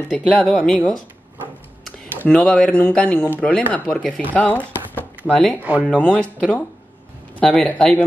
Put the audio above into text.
Teclado, amigos, no va a haber nunca ningún problema, porque fijaos, ¿vale? Os lo muestro. A ver, ahí vemos.